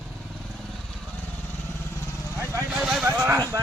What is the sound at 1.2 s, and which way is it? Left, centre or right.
Vehicle, left.